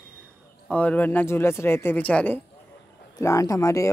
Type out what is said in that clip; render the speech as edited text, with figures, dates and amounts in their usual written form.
और वरना झुलस रहे थे बेचारे प्लांट हमारे।